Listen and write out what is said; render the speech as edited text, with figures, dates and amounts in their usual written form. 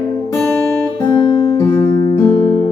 (no speech)